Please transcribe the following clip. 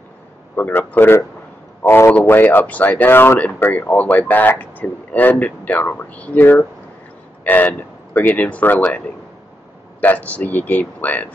We're going to put it all the way upside down and bring it all the way back to the end, down over here, and bring it in for a landing. That's the game plan.